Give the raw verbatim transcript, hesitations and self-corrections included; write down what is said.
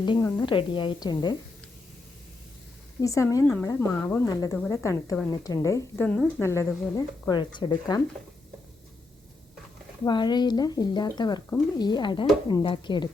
Filling ഒന്ന് റെഡിയായിട്ടുണ്ട്. ഈ സമയം നമ്മൾ മാവ് നല്ലതുപോലെ തണുത്ത് വന്നിട്ടുണ്ട്. ഇതൊന്ന് നല്ലതുപോലെ കുഴച്ചെടുക്കാം. വാഴയില ഇല്ലാത്തവർക്കും ഈ അട ഉണ്ടാക്കിയെടുക്കാം.